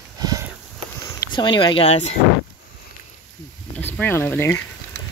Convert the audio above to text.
So anyway, guys, it's brown over there.